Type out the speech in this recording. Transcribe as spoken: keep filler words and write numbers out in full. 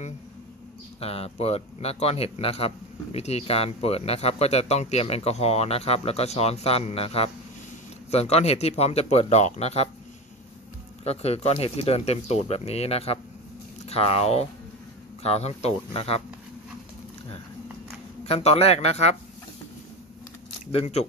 เปิดหน้าก้อนเห็ดนะครับ วิธีการเปิดนะครับ ก็จะต้องเตรียมแอลกอฮอล์นะครับ แล้วก็ช้อนสั้นนะครับ ส่วนก้อนเห็ดที่พร้อมจะเปิดดอกนะครับ ก็คือก้อนเห็ดที่เดินเต็มตูดแบบนี้นะครับ ขาว ขาวทั้งตูดนะครับ ขั้นตอนแรกนะครับ ดึงจุก